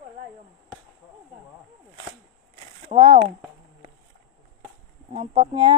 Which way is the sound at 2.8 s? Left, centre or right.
Right.